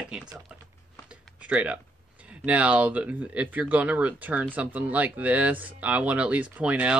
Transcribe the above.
I can't sell it. Straight up. Now, if you're going to return something like this, I want to at least point out.